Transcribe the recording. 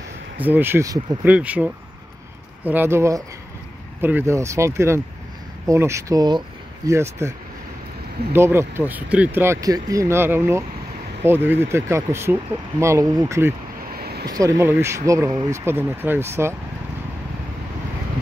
Završili su poprilično radova, prvi deo asfaltiran. Ono što jeste dobro, to su tri trake i naravno ovde vidite kako su malo uvukli, u stvari malo više, dobro ovo ispada na kraju sa.